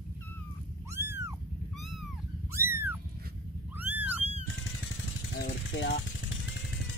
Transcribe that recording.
Ay, orte ah.